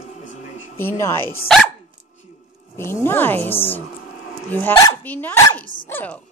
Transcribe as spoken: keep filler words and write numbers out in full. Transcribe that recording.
Be nice. Be nice. You have to be nice, Toe.